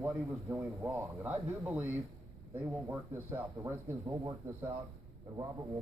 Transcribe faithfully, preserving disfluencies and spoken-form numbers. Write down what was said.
What he was doing wrong. And I do believe they will work this out. The Redskins will work this out, and Robert will.